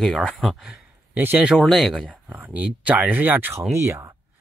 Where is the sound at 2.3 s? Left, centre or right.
Right.